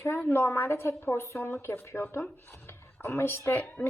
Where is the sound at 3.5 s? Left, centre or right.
Left.